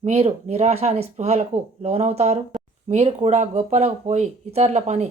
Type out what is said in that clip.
మీరు నిరాశ నిస్పృహలకు లోనవుతారు. మీరు కూడా గొప్పలకు పోయి ఇతరుల పని.